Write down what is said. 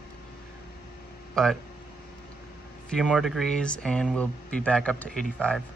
But a few more degrees and we'll be back up to 85.